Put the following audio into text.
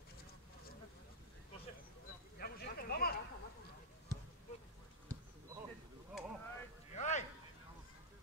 Играй!